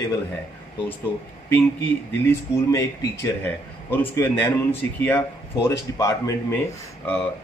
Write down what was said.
है दोस्तों। पिंकी दिल्ली स्कूल में एक टीचर है और उसके बाद नैनमुन सिखिया फॉरेस्ट डिपार्टमेंट में।